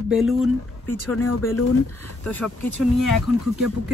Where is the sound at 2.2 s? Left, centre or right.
Centre.